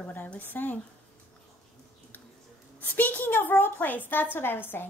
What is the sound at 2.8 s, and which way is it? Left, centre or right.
A woman's voice, left.